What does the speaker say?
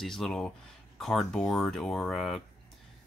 These little cardboard or